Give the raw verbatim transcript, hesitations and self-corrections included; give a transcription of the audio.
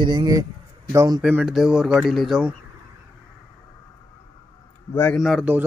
देंगे, down payment दो और गाड़ी ले जाओ। वैगनर दो।